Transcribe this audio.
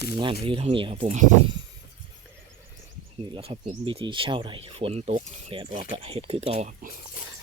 ทีมงานก็อยู่ทางนี้ครับผม นี่แหละครับผมวิธีเช่าไรฝนตกแดดออกก็เฮ็ดคือเก่าครับ